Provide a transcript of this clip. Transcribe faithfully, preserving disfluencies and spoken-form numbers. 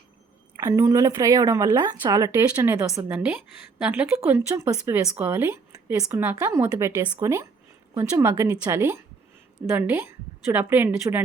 ఆ నూనెలో ఫ్రై అవడం వల్ల చాలా టేస్ట్ అనేది వస్తుందండి. దాంట్లోకి కొంచెం పసుపు వేసుకోవాలి. వేసుకున్నాక మూత పెట్టేసుకొని కొంచెం మగ్గనిచ్చాలి. ఇదండి చూడు, అప్పుడే అండి చూడండి.